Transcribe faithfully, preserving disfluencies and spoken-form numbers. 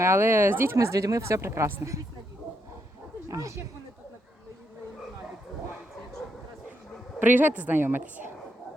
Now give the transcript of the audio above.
Але з дітьми, з людьми все прекрасно. Ти ж знаєш, як вони тут на, на, на імена відбуваються, якщо тут раз в тиждень. Приїжджайте знайомитися.